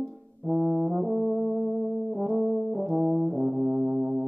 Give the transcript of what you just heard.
(no speech)